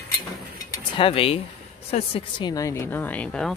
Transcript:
It's heavy. It says $16.99, but I don't